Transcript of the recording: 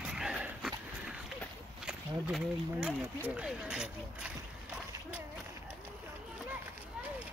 Här behöver man inga trästövlar.